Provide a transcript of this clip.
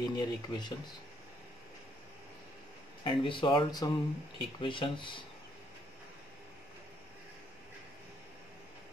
Linear equations, and we solved some equations.